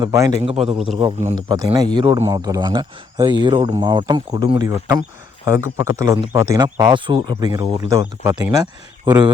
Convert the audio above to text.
இந்த பாயிண்ட் எங்கே பார்த்து கொடுத்துருக்கோம் அப்படின்னு வந்து பார்த்தீங்கன்னா ஈரோடு மாவட்டத்தில் தாங்க. அதாவது ஈரோடு மாவட்டம் கொடுமுடி வட்டம், அதுக்கு பக்கத்தில் வந்து பார்த்தீங்கன்னா பாசூர் அப்படிங்கிற ஊரில் தான் வந்து பார்த்தீங்கன்னா ஒரு